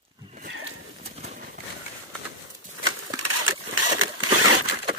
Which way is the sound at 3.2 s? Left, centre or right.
Right.